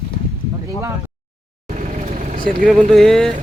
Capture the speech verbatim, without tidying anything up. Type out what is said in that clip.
शेतकरी बंधू, हे.